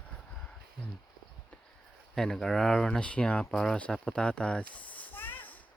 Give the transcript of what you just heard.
Ayan. Ayan, nag-araro na siya para sa patatas.